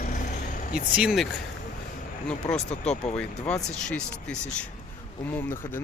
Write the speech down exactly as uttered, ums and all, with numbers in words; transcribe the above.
І цінник, ну, просто топовий. двадцять шість тисяч умовних одиниць.